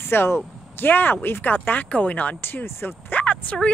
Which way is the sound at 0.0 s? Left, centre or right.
Left.